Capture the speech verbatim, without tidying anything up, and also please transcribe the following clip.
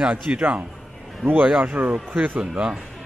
下记账，如果要是亏损的。